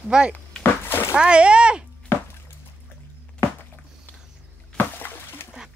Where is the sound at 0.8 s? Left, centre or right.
Left.